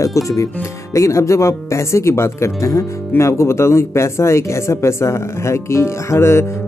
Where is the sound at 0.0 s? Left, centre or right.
Left.